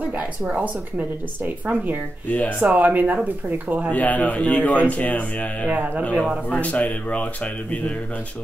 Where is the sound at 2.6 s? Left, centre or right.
Right.